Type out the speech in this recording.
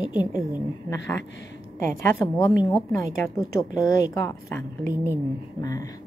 อื่นๆนะคะ แต่ถ้าสมมติว่ามีงบหน่อยจะตัวจบเลยก็สั่งลินินมา